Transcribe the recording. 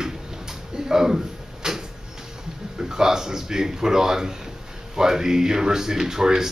Of the classes being put on by the University of Victoria.